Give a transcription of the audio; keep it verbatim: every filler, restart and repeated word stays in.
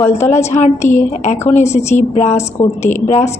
কলতলা ঝাঁট দিয়ে এখন এসেছি ব্রাশ করতে। ব্রাশ।